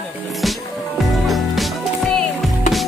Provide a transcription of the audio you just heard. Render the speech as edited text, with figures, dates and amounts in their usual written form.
Same.